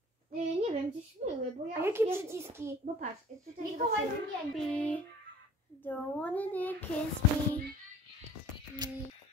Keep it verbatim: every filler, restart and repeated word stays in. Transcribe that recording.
Y, Nie wiem, gdzieś były, bo ja... A jakie ja, przyciski? Bo patrz, tutaj Mikołaj zobaczyłem. Zmieni. Don't wanna kiss me.